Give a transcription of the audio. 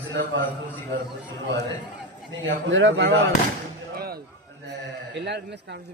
சின்னப்பா தூசி வரும்போது சொல்லுவாரு. நீங்க இந்த தடவை பரவாயில்ல. அந்த எல்லாருக்குமே ஸ்காலர்ஷிப்.